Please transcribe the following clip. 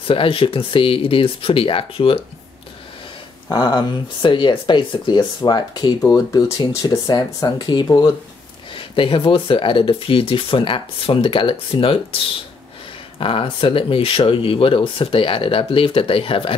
So as you can see, it is pretty accurate. So yeah, it's basically a Swype keyboard built into the Samsung keyboard. They have also added a few different apps from the Galaxy Note. So let me show you what else have they added. I believe that they have